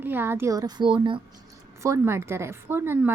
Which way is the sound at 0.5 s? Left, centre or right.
Right.